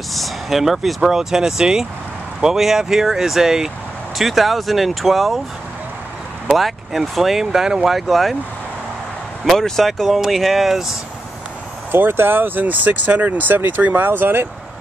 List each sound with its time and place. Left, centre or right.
0.1 s speech: centre
6.5 s speech: centre
9.4 s speech: centre
11.9 s speech: right